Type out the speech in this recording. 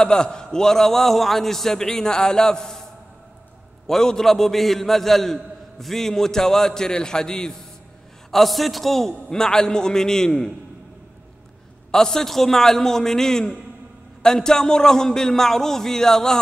ورواه عن 70,000، ويضرب به المثل في متواتر الحديث. الصدق مع المؤمنين، الصدق مع المؤمنين أن تأمرهم بالمعروف إذا ظهر.